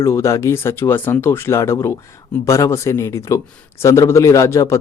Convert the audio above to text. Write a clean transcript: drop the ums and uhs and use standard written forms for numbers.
ಕೈಗೊಳ್ಳುವುದಾಗಿ ಸಚಿವ ಸಂತೋಷ್ ಲಾಡ್ ಅವರು ಭರವಸೆ ನೀಡಿದರು. ಸಂದರ್ಭದಲ್ಲಿ ರಾಜ್ಯ.